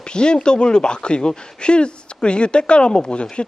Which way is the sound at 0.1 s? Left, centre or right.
Left.